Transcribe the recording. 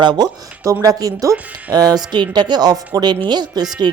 তোমরা কিন্তু স্ক্রিনটাকে অফ করে নিয়ে স্ক্রিন।